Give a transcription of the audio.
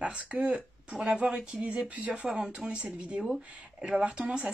Parce que pour l'avoir utilisée plusieurs fois avant de tourner cette vidéo, elle va avoir tendance à